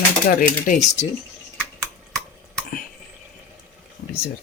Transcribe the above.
കറിയുടെ ടേസ്റ്റ്. കൂടി ചേർത്ത്.